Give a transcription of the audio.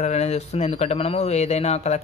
అనేది వస్తుంది. ఎందుకంటే మనము ఏదైనా కలెక్ట్